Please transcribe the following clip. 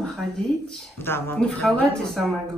Ходить. Да, мама не в халате, самое главное.